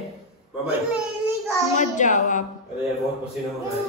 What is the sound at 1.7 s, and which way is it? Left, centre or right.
Speech, left.